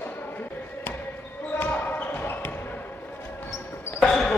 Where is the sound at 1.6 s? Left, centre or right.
Left.